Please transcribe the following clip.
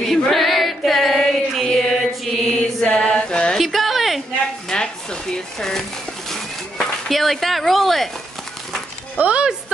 Happy birthday, dear Jesus. Good. Keep going. Next, Sophia's turn. Yeah, like that. Roll it. Oh,